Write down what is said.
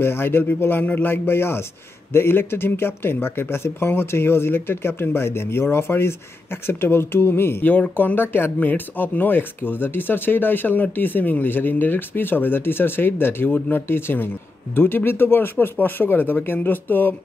Idle people are not liked by us. They elected him captain. বাক্যের passive form হচ্ছে he was elected captain by them. Your offer is acceptable to me. Your conduct admits of no excuse. The teacher said I shall not teach him English. এর indirect speech হবে the teacher said that he would not teach him English. দুটি বৃত্ত পরস্পর স্পর্শ করে, তবে কেন্দ্রস্থ।